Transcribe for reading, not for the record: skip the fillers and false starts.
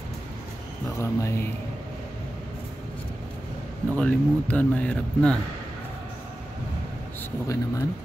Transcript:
Baka may nakalimutan, mahirap na. So okay naman.